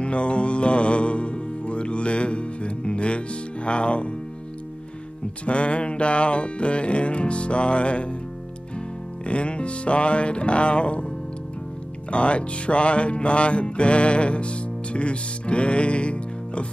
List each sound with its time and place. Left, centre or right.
0.0 s music: left
5.4 s music: left
12.1 s music: left